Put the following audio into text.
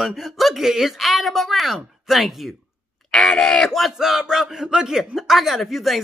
Look here, is Adam around? Thank you. Eddie, what's up, bro? Look here, I got a few things.